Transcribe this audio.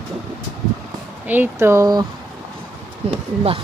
এই তো, বাহ।